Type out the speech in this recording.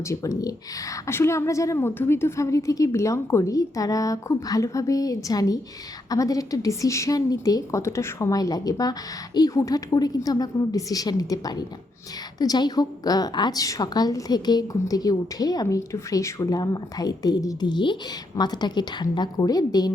জীবন নিয়ে। আসলে আমরা যারা মধ্যবিত্ত ফ্যামিলি থেকে বিলং করি তারা খুব ভালোভাবে জানি আমাদের একটা ডিসিশান নিতে কতটা সময় লাগে, বা এই হুটহাট করে কিন্তু আমরা কোনো ডিসিশান নিতে পারি না। তো যাই হোক, আজ সকাল থেকে ঘুম থেকে উঠে আমি একটু ফ্রেশ হলাম, মাথায় তেল দিয়ে মাথাটাকে ঠান্ডা করে দেন।